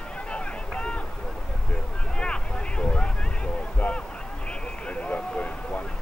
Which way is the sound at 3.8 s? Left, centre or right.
Left.